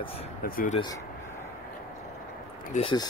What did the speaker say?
Let's view this. This is